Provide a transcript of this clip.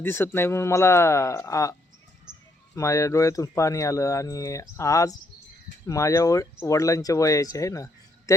दिसत नाही म्हणून मला माझ्या डोळ्यातून पाणी आलं. आणि आज माझ्या वडिलांच्या वयाचे आहे ना.